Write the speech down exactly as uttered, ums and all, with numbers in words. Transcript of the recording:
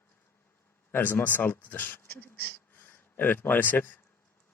Her zaman sağlıklıdır. Çürümüş. Evet, maalesef.